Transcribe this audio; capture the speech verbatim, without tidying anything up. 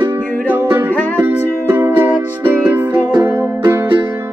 You don't have to watch me fall.